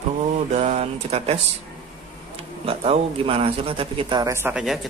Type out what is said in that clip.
Pro dan kita tes. Nggak tahu gimana hasilnya, tapi kita restart aja.